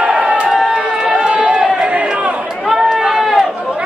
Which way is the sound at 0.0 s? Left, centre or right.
Right.